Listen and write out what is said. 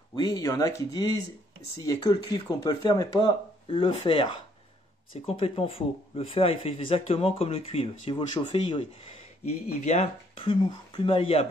Oui, il y en a qui disent s'il n'y a que le cuivre qu'on peut le faire, mais pas le fer. C'est complètement faux. Le fer, il fait exactement comme le cuivre. Si vous le chauffez, il vient plus mou, plus malléable.